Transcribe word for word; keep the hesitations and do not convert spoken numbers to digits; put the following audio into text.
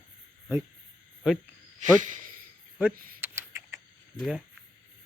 হই হই হই হই, এদিকে আয়।